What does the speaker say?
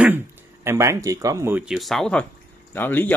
Em bán chỉ có 10,6 triệu thôi. Đó, lý do.